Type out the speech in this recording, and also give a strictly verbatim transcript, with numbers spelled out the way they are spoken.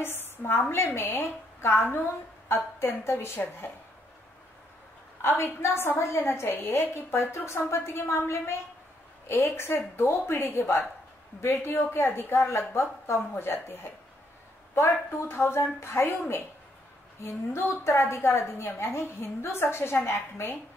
इस मामले में कानून अत्यंत विशद है। अब इतना समझ लेना चाहिए कि पैतृक संपत्ति के मामले में एक से दो पीढ़ी के बाद बेटियों के अधिकार लगभग कम हो जाते हैं। पर दो हज़ार पाँच में हिंदू उत्तराधिकार अधिनियम यानी हिंदू सक्सेशन एक्ट में।